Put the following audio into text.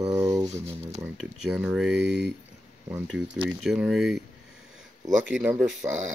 12, and then we're going to generate. 1, 2, 3, generate. Lucky number 5.